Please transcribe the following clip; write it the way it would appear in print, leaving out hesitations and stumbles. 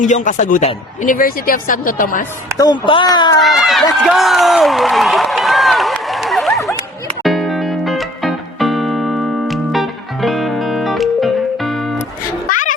Iyong kasagutan? University of Santo Tomas. Tumpak! Let's go! Para